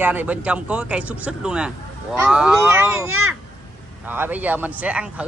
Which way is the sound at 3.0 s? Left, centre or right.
Right.